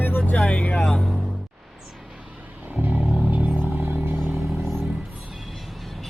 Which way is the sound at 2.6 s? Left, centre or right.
Right.